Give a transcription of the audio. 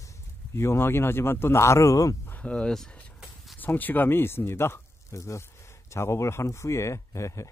위험하긴 하지만 또 나름 성취감이 있습니다. 그래서 작업을 한 후에.